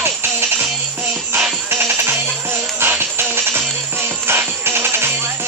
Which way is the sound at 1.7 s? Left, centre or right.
Right.